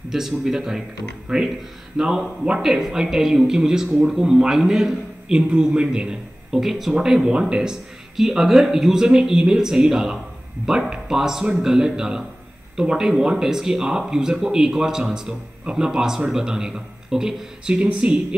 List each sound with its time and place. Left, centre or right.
0.1 s speech: centre